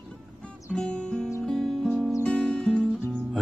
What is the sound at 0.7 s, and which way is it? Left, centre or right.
Music, centre.